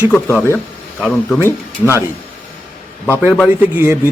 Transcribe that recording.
করতে হবে, কারণ তুমি নারী। বাপের বাড়িতে গিয়ে।